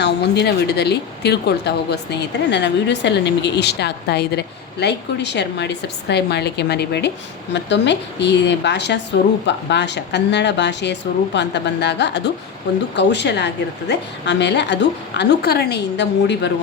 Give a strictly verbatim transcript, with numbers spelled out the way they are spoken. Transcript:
ನಾವು ಮುಂದಿನ ವಿಡಿಯೋದಲ್ಲಿ ತಿಳ್ಕೊಳ್ತಾ ಹೋಗೋ ಸ್ನೇಹಿತರೆ. ನನ್ನ ವೀಡಿಯೋಸ್ ಎಲ್ಲ ನಿಮಗೆ ಇಷ್ಟ ಆಗ್ತಾ ಇದ್ದರೆ ಲೈಕ್ ಕೊಡಿ, ಶೇರ್ ಮಾಡಿ, ಸಬ್ಸ್ಕ್ರೈಬ್ ಮಾಡಲಿಕ್ಕೆ ಮರಿಬೇಡಿ. ಮತ್ತೊಮ್ಮೆ ಈ ಭಾಷಾ ಸ್ವರೂಪ, ಭಾಷಾ ಕನ್ನಡ ಭಾಷೆಯ ಸ್ವರೂಪ ಅಂತ ಬಂದಾಗ ಅದು ಒಂದು ಕೌಶಲ ಆಗಿರ್ತದೆ. ಆಮೇಲೆ ಅದು ಅನುಕರಣೆಯಿಂದ ಮೂಡಿ ಬರುವ.